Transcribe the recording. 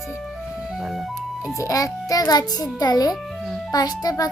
বলো। যে একটা গাছের ডালে পাঁচটা পাখি।